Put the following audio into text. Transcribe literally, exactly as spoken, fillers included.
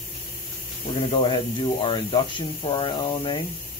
We're gonna go ahead and do our induction for our L M A.